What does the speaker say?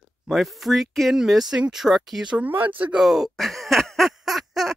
My freaking missing truck keys from months ago.